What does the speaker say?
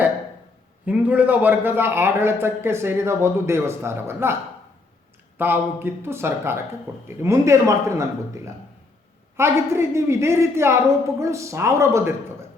ಹಿಂದುಳಿದ ವರ್ಗದ ಆಡಳಿತಕ್ಕೆ ಸೇರಿದ ಒಂದು ದೇವಸ್ಥಾನವನ್ನು ತಾವು ಕಿತ್ತು ಸರ್ಕಾರಕ್ಕೆ ಕೊಡ್ತೀರಿ, ಮುಂದೇನು ಮಾಡ್ತೀರಿ ನನಗೆ ಗೊತ್ತಿಲ್ಲ. ಹಾಗಿದ್ರೆ ನೀವು ಇದೇ ರೀತಿಯ ಆರೋಪಗಳು ಸಾವಿರ ಬಂದಿರ್ತವೆ.